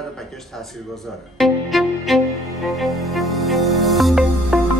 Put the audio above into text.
Package تاثیرگذاره.